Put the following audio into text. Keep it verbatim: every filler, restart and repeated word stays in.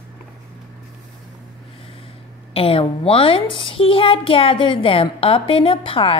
And once he had gathered them up in a pile,